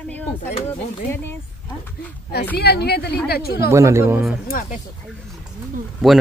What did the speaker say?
Amigos, saludos, bendiciones. Así es, mi gente linda, chulo. Bueno, limón. Bueno.